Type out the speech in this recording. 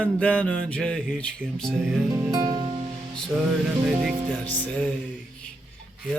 Senden önce hiç kimseye söylemedik dersek.